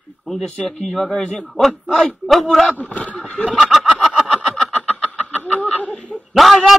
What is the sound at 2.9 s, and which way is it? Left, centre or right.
Speech, left.